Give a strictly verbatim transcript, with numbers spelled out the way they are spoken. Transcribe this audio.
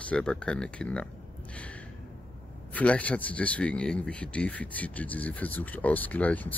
Selber keine Kinder. Vielleicht hat sie deswegen irgendwelche Defizite, die sie versucht ausgleichen.